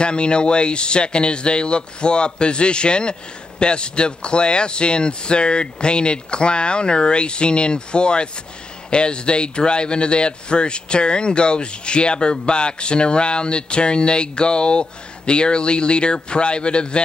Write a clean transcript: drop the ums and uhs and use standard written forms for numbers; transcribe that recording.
Coming away second as they look for position. Best of Class in third, Painted Clown racing in fourth. As they drive into that first turn goes Jabberbox, and around the turn they go. The early leader, Private Event.